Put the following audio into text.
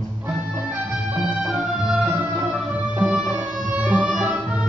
(no speech)